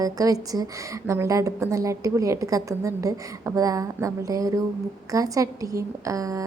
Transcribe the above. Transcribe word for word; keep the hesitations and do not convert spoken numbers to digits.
ഒക്കെ വെച്ച് നമ്മളുടെ അടുപ്പ് നല്ല അടിപൊളിയായിട്ട് കത്തുന്നുണ്ട്. അപ്പോൾ നമ്മളുടെ ഒരു മുക്കാ ചട്ടിയും.